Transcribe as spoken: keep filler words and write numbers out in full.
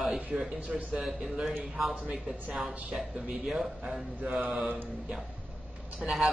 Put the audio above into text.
If you're interested in learning how to make that sound, check the video. And um, yeah, and I have.